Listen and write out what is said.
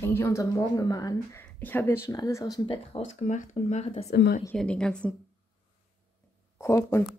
Eigentlich unser Morgen immer an. Ich habe jetzt schon alles aus dem Bett rausgemacht und mache das immer hier in den ganzen Korb und